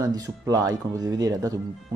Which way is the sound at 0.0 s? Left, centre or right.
Centre.